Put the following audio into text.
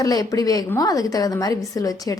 எப்படி வேகுமோ அதுக்கு தகுந்த மாதிரி விசில் வச்சு.